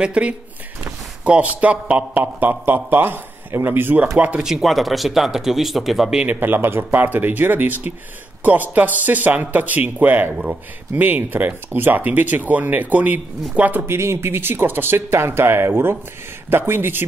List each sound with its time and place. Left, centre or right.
0.0 s speech: right
2.4 s speech: right
4.2 s speech: centre
4.5 s speech: centre
6.2 s speech: right
10.3 s speech: centre
11.0 s speech: right
13.8 s speech: right